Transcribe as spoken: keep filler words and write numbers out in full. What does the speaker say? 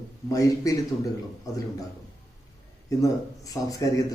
മയിൽപ്പീലി തുണ്ടുകളും അതിലുണ്ടാകും. ഇന്ന് സാംസ്കാരിക.